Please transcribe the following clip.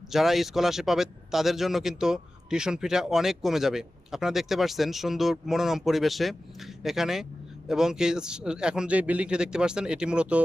যারা এই স্কলারশিপ পাবে তাদের জন্য কিন্তু টিউশন ফিটা অনেক কমে যাবে। আপনারা দেখতে পাচ্ছেন সুন্দর মনোরম পরিবেশে এখানে, এবং কি এখন যে বিল্ডিংটি দেখতে পাচ্ছেন এটি মূলত